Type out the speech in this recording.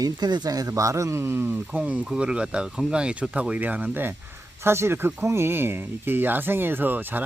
인터넷상에서 마른 콩 그거를 갖다가 건강에 좋다고 이래 하는데, 사실 그 콩이 이렇게 야생에서 자라.